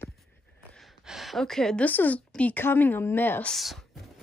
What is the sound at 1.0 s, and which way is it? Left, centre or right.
A woman's voice, centre.